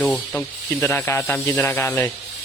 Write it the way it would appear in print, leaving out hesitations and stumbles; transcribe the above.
ดูต้องจินตนาการตามจินตนาการเลย